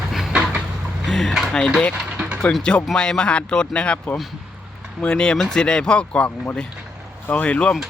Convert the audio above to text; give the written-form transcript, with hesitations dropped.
ให้เด็กเพิ่งจบใหม่มาหัดรถนะครับผม มื้อนี้มันสิได้พ่อกล่องหมดเลยเขาให้ร่วม